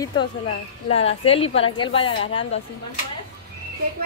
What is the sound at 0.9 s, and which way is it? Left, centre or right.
A woman's voice, left.